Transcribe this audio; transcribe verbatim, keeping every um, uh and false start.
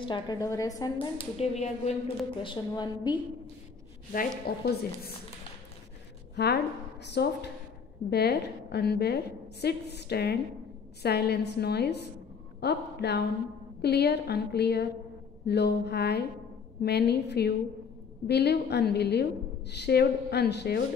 Started our assignment. Today we are going to do question one B. Write opposites. Hard, soft, bare, unbare, sit, stand, silence, noise, up, down, clear, unclear, low, high, many, few, believe, unbelieve, shaved, unshaved.